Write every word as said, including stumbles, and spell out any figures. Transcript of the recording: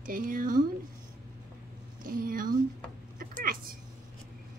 Down, down, across.